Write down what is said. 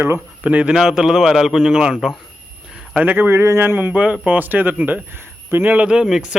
ഉള്ളൂ. പിന്നെ ഇതിനകത്തുള്ളത് വരാൽ കുഞ്ഞുങ്ങളാണ് കേട്ടോ. അതിന്റെയൊക്കെ വീഡിയോ ഞാൻ മുമ്പ് പോസ്റ്റ് ചെയ്തിട്ടുണ്ട്. പിന്നെയുള്ളത് മിക്സഡ്.